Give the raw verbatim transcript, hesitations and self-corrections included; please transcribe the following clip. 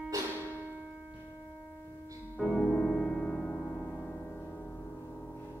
(no speech)